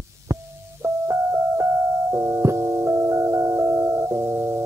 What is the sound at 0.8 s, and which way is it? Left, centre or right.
Music, right.